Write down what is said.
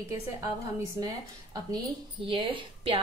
तरीके से अब हम इसमें अपनी ये प्याज।